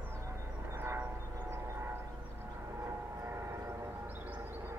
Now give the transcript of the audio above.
(no speech)